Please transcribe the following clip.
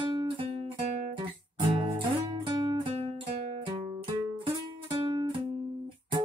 (no speech)